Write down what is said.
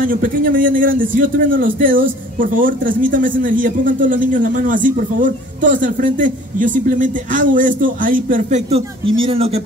Pequeña, mediana y grande. Si yo trueno los dedos, por favor, transmítame esa energía. Pongan todos los niños la mano así, por favor, todos al frente. Y yo simplemente hago esto ahí, perfecto. Y miren lo que